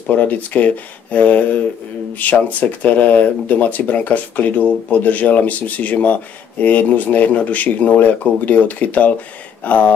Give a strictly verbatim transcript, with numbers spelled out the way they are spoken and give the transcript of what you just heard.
Sporadické šance, které domácí brankář v klidu podržel, a myslím si, že má jednu z nejjednodušších nul, jakou kdy odchytal. A